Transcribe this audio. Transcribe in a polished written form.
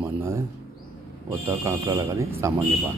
Mannai, ota kankra lagani saman niba.